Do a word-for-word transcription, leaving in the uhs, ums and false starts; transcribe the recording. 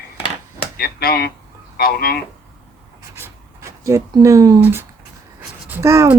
เจ็ดหนึ่งเก้าหนึ่ง เจ็ดหนึ่ง เก้า